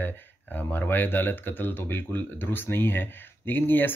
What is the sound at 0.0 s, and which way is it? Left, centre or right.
Speech, left.